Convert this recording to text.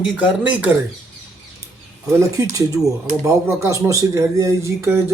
અંગીકાર નહીં કરે. હવે લખ્યું જ છે, જુઓ, હવે ભાવ પ્રકાશમાં શ્રી હરિરાયજી કહે.